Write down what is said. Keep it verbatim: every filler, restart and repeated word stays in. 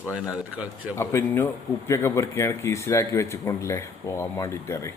അതിനകത്ത് കളിച്ച. അപ്പം ഇന്നു കുപ്പിയൊക്കെ പെറുക്കിയാണ് കീസിലാക്കി വെച്ചിക്കൊണ്ടല്ലേ പോകാൻ വേണ്ടിയിട്ട്.